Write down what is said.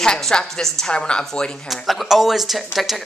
Text her after this and tell her we're not avoiding her. Like we always text.